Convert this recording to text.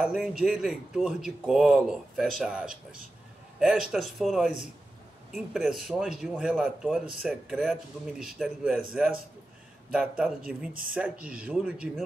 Além de eleitor de Collor, fecha aspas. Estas foram as impressões de um relatório secreto do Ministério do Exército, datado de 27 de julho de